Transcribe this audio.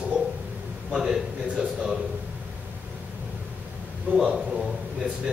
そこまで熱が伝わるのがこの熱伝。